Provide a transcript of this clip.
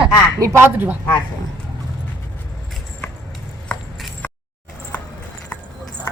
நீ பாத்துட்டு வா. ஆ சரி.